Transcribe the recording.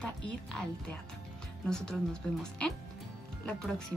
Ir al teatro. Nosotros nos vemos en la próxima.